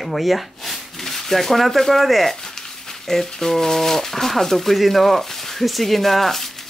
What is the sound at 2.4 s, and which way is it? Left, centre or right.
Speech, centre.